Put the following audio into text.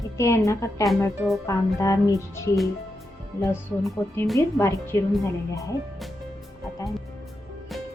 इथे आहे ना का टॅमॅटो, कांदा, मिरची, लसूण, कोथिंबीर बारीक चिरून झालेले आहे. आता.